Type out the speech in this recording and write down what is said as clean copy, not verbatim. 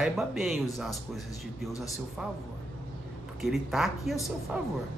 Saiba bem usar as coisas de Deus a seu favor, porque Ele está aqui a seu favor.